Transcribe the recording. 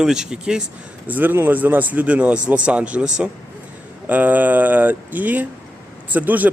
Невеличкий кейс. Звернулася до нас людина з Лос-Анджелесу. І це дуже